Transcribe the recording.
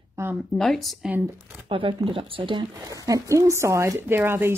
notes, and I've opened it upside down. And inside there are these